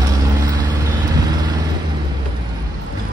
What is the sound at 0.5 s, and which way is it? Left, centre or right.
Vehicle, centre.